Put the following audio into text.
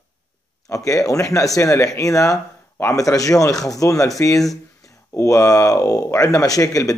Okay، ونحن قسينا لاحقينا وعم ترجيهم يخفضوا لنا ال fees وعندنا مشاكل.